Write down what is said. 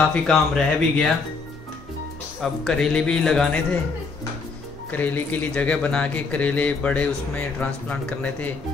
काफ़ी काम रह भी गया। अब करेले भी लगाने थे, करेले के लिए जगह बना के करेले बड़े उसमें ट्रांसप्लांट करने थे।